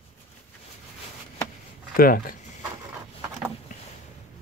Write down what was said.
Так.